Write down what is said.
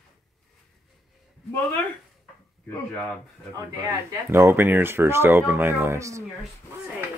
Mother? Good job, everybody. Oh, Dad. No, open yours first. I'll open mine last. Yours. Why?